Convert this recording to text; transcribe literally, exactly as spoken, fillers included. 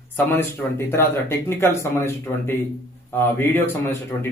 సంబంధించినటువంటి ఇతరత్ర టెక్నికల్ సంబంధించినటువంటి ఆ, వీడియోకి సంబంధించినటువంటి.